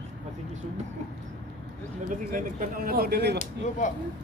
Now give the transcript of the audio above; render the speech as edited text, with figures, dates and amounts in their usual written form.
Pasig isubo. Nabasig na nagtanaw na to diri ba? Ano pa?